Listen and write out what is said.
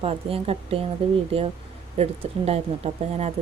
അപ്പോൾ അത് ഞാൻ കട്ട് ചെയ്യണത് വീഡിയോ എടുത്തിട്ടുണ്ടായിരുന്നു കേട്ടോ. അപ്പോൾ ഞാനത്.